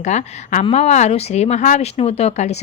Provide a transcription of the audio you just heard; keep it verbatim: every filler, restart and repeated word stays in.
అమ్మవారు శ్రీ మహావిష్ణువుతో కలిసి.